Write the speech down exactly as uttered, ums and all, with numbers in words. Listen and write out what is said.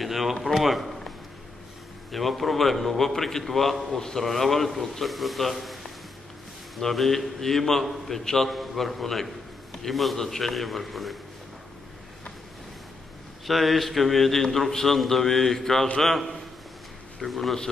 Няма проблем. Няма проблем, но въпреки това отстраняването от църквата, нали, има печат върху него. Има значение върху него. Сега искам и един друг сън да ви кажа. Ще го.